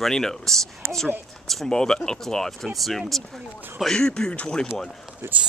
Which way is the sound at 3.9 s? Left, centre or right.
Centre.